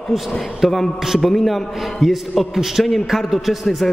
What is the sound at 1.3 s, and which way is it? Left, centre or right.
A man's voice, centre.